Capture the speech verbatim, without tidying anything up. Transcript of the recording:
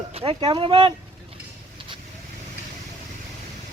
A cameraman.